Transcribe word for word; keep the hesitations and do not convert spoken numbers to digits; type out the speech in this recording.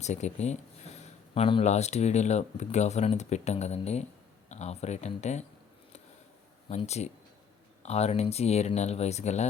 సికేపి. మనం లాస్ట్ వీడియోలో big offer అనేది పెట్టాం కదండి. ఆఫర్ ఏంటంటే మంచి ఆరు నుంచి ఏడు నెలల వయసు గల.